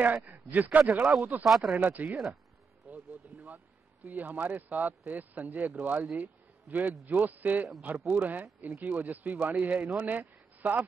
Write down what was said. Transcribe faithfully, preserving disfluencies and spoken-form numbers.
हैं, जिसका झगड़ा वो तो साथ रहना चाहिए ना। बहुत बहुत धन्यवाद। तो ये हमारे साथ थे संजय अग्रवाल जी, जो एक जोश से भरपूर हैं, इनकी ओजस्वी वाणी है। इन्होंने साफ।